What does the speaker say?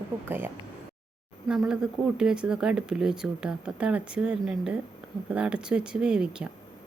Cook ചെയ്യാം. നമ്മളത് കൂട്ടി വെച്ചതൊക്കെ അടുപ്പിൽ വെച്ച് കൂട്ടാം. അപ്പോൾ തിളച്ച് വരുന്നുണ്ട്. നമുക്കത് അടച്ച് വെച്ച് വേവിക്കാം.